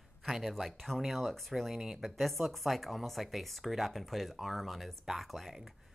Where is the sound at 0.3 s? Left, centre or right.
Centre.